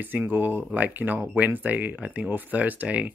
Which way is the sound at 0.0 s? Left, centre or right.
Right.